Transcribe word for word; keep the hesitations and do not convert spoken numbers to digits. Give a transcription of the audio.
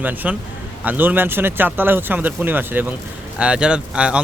Mansion. আর নূর ম্যানশনের চারতলায় হচ্ছে আমাদের পূর্ণিমা শাড়ি। এবং যারা।